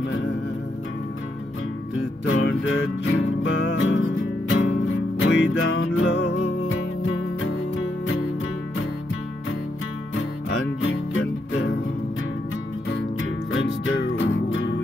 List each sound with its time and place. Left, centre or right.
2.0 s music: left
10.5 s music: left
14.1 s music: left